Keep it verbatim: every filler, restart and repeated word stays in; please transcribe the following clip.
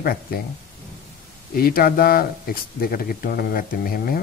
පැත්තෙන් ඊට අදාළ x දෙකට කිට්ටු වෙනකොට මේ පැත්තෙන් මෙහෙම මෙහෙම.